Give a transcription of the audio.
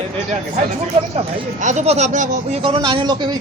আজব কথা, আপনি ইয়ে করবেন, আইনের লোককে।